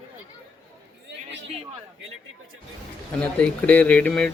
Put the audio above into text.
आणि आता इकडे रेडीमेड.